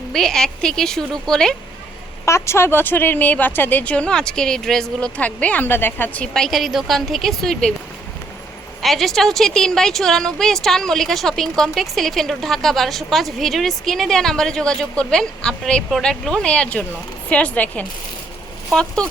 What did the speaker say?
1 থেকে শুরু করে 5-6 বছরের মেয়ে বাচ্চাদের জন্য আজকের এই ড্রেসগুলো থাকবে। আমরা দেখাচ্ছি পাইকারি দোকান থেকে সুইট বেবি। অ্যাড্রেসটা হচ্ছে 3/94 Eastern Mallika shopping complex, Elephant Road, Dhaka 1205। ভিডিওর স্ক্রিনে দেওয়া নাম্বারে যোগাযোগ করবেন আপনারা এই প্রোডাক্টগুলো নেওয়ার জন্য। ফার্স্ট দেখেন কত।